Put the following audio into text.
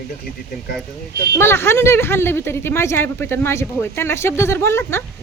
ढकली तिथे काय तर. मला हाणून बी हाणलं बी तरी ते माझे आई बाप आहेत आणि माझे भाऊ आहेत, त्यांना शब्द जर बोललात ना.